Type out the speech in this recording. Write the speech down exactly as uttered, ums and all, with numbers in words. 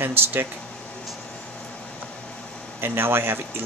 Stick, and now I have